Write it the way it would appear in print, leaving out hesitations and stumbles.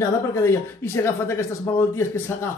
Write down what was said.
Perquè deia, i si ha agafat aquestes malalties que s'agafen?